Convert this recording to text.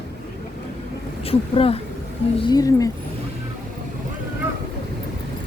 Çupra 120.